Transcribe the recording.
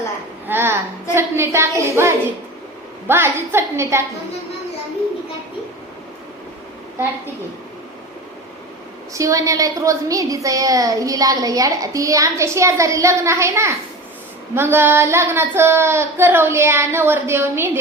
हा, चटणी टाकली भाजीत, भाजी चटणी टाकली. काटते की. शिवण्याला एक रोज मेहंदीचं ही लागलं याड. ती आमच्या शेजारी लग्न आहे ना, मग लग्नाचं करवल्या नवरदेव मेहंदी.